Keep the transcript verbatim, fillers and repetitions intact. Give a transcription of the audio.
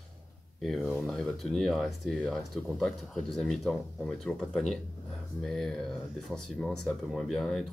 Et euh, on arrive à tenir, à rester, à rester au contact. Après deuxième mi-temps, on met toujours pas de panier. Mais euh, défensivement, c'est un peu moins bien.